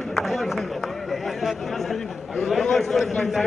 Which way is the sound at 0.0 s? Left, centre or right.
Centre.